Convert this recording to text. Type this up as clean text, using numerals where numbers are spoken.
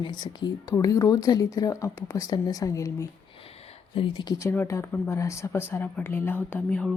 की थोडी ग्रोथ झाली तर आपोआपच त्यांना सांगेल मी. तर इथे किचन वाट्यावर पण बराचसा पसारा पडलेला होता. मी हळू.